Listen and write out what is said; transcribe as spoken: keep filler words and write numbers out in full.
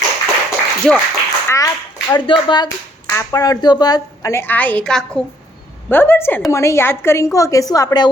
જો આ અડધો ભાગ, આ પણ અડધો ભાગ અને આ એક આખું, બરાબર છે ને? મને યાદ કરીને કહો કે શું આપણે આવું.